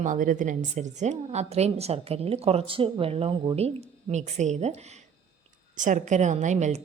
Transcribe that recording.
മധുരത്തിനനുസരിച്ച് അത്രയും ശർക്കരയിൽ കുറച്ച് വെള്ളവും കൂടി മിക്സ് ചെയ്ത് ശർക്കര നന്നായി മെൽറ്റ്.